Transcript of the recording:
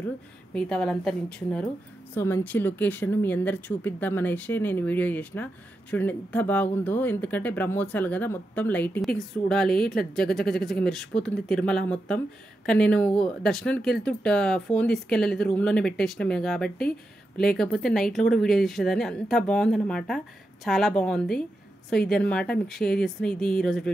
మిగతా వాళ్ళంతా నించున్నారు. సో మంచి లొకేషన్ మీ అందరు చూపిద్దామనేసి నేను వీడియో చేసిన. చూడండి ఎంత బాగుందో, ఎందుకంటే బ్రహ్మోత్సవాలు కదా, మొత్తం లైటింగ్ చూడాలి, ఇట్లా జగ జగ జగ జగ మెరిసిపోతుంది తిరుమల మొత్తం. కానీ నేను దర్శనానికి వెళ్తూ ఫోన్ తీసుకెళ్ళలేదు, రూమ్లోనే పెట్టేసిన మేము కాబట్టి, లేకపోతే నైట్లో కూడా వీడియో చేసేదాన్ని. అంత బాగుందన్నమాట, చాలా బాగుంది. సో ఇదన్నమాట మీకు షేర్ చేస్తున్న ఇది ఈరోజు.